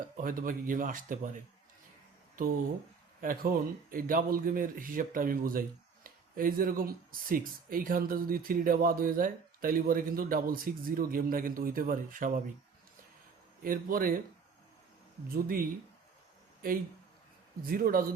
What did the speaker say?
হয়তো বাকি গেমে আসতে পারে। তো এখন এই ডাবল গেমের হিসাবটা আমি বোঝাই। এই যেরকম 6, এইখানটা যদি 3টা বাদ হয়ে যায় তাইলে পরে কিন্তু 660 গেমটা কিন্তু হইতে পারে স্বাভাবিক। এরপরে যদি এই জিরোটা যদি